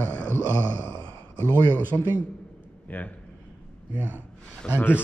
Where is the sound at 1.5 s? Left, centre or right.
Right.